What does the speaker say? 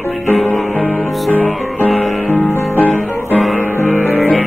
Be no sorrow there, no hurt.